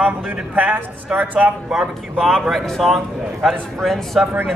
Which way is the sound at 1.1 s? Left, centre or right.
Right.